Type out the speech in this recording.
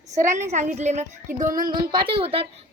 सरांनी सांगितले ना की 2 आणि 2 5च होतात.